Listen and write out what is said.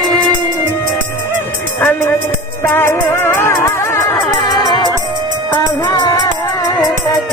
আমি।